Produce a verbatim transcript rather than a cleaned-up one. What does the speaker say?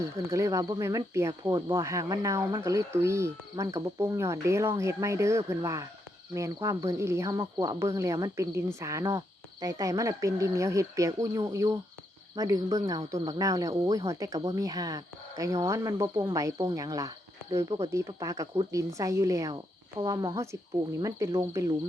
เพิ่นก็เลยว่าบ่แม่นมันเปียกโพดบ่ ฮากมันเน่ามันก็เลยตุย มันก็บ่โป่งยอดเด้ ลองเฮ็ดใหม่เด้อเพิ่นว่า แม่นความเพิ่นอีหลี เฮามาคั่วเบิ่งแล้วมันเป็นดินสาเนาะ ใต้ๆมันน่ะเป็นดินเหนียวเฮ็ดเปียกอุยุอยู่ มาดึงเบิ่งเหง้าต้นบักนาวแล้วโอ้ยฮอดแต่ก็บ่มีฮาก ก็ญ้อนมันบ่โป่งใบโป่งหยังล่ะ โดยปกติป๊าป๊าก็ขุดดินใส่อยู่แล้ว เพราะว่าหม้องเราสิปลูกนี่มันเป็นโลงเป็นหลุม